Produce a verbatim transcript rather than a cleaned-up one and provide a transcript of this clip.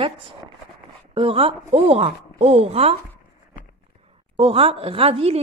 Aura aura aura aura ravi.